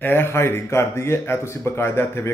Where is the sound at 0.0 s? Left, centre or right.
Left.